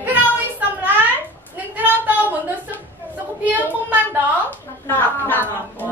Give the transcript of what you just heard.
ក្រោយសម្រាលនឹងត្រូវទៅមណ្ឌលសុខភាពប៉ុន្មានដង? 10ដង។